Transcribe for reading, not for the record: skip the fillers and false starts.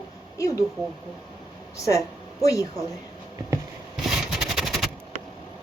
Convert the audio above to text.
І в духовку. Все, поїхали.